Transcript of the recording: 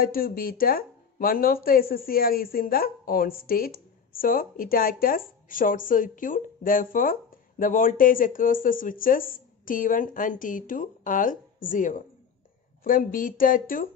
To beta, one of the SSCR is in the on state, so it acts as short circuit. Therefore, the voltage across the switches T1 and T2 are 0. From beta to